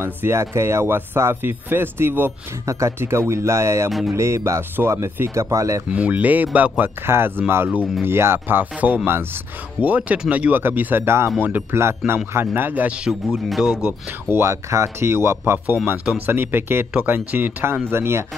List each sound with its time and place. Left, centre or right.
0.0 s speech: right
2.6 s speech: right
5.9 s speech: centre
12.0 s speech: centre
12.4 s speech: right
13.3 s speech: centre
14.3 s speech: right